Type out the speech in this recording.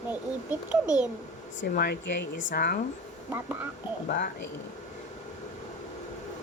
May ipit ka din. Si Marky ay isang babae. Babae.